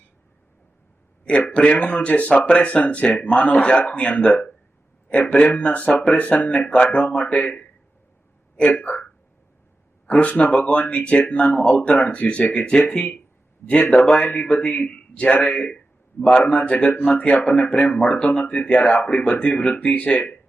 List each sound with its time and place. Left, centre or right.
1.2 s a man's voice: left
10.1 s a man's voice: left
13.9 s a man's voice: centre